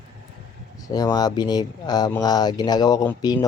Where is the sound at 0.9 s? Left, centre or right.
Centre.